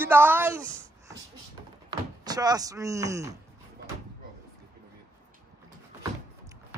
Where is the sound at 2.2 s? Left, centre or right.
Centre.